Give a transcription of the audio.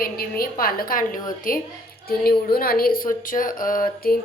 पेंडी मी पालक आणली होती, ती निवडून आणि स्वच्छ 3.